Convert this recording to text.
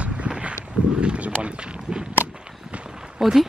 There's a bunny. 어디?